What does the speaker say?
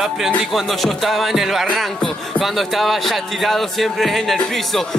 Aprendí cuando yo estaba en el barranco, cuando estaba ya tirado siempre en el piso.